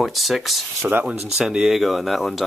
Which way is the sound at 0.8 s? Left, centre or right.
Right.